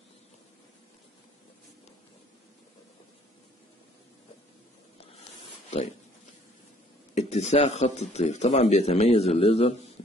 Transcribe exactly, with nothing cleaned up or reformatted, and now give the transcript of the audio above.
طيب، اتساع خط الطيف، طبعا بيتميز الليزر.